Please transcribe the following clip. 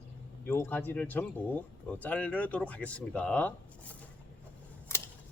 요 가지를 전부 자르도록 하겠습니다.